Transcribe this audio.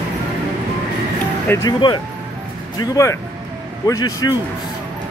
Hey, Juggerbutt, Juggerbutt, where's your shoes?